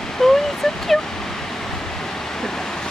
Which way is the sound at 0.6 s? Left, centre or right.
Centre.